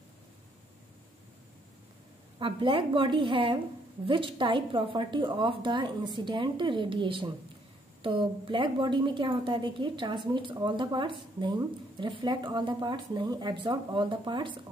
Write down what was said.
A black body have which type property of the incident radiation. तो black body में क्या होता है देखिए, transmits all the parts नहीं, reflect all the parts नहीं, absorb all the parts.